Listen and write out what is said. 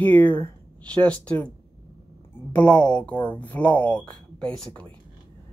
Here just to blog or vlog, basically.